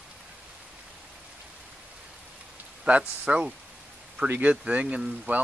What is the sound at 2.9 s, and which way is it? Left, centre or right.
Speech, right.